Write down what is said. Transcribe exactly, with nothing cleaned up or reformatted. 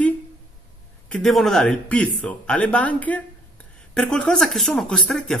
Che devono dare il pizzo alle banche per qualcosa che sono costretti a